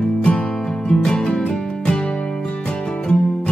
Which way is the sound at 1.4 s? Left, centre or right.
Left.